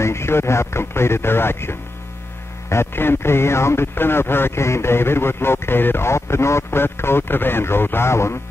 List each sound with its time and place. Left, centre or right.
0.0 s speech: left